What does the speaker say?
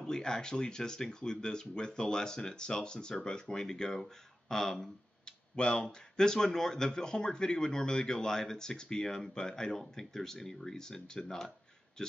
Actually just include this with the lesson itself, since they're both going to go. Well, this one, the homework video would normally go live at 6 p.m., but I don't think there's any reason to not just